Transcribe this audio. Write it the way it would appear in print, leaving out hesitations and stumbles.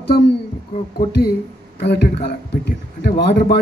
మొత్తం కొట్టి కలెక్టరేట్ పెట్టారు. అంటే వాటర్ బాడీ.